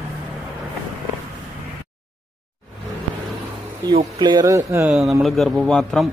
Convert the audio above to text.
യൂക്ലിയർ നമ്മൾ ഗർഭപാത്രം